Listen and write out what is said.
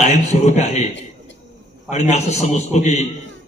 कायमस्वरूपी आहे आणि मी असं समजतो की.